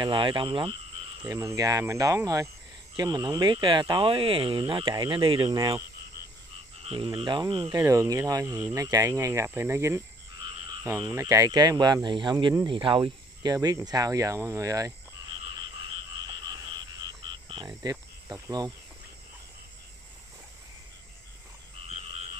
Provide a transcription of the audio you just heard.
Lại đông lắm thì mình ra mình đón thôi, chứ mình không biết tối thì nó chạy nó đi đường nào, thì mình đón cái đường vậy thôi, thì nó chạy ngay gặp thì nó dính, còn nó chạy kế bên thì không dính thì thôi, chứ biết làm sao giờ mọi người ơi. Rồi, tiếp tục luôn.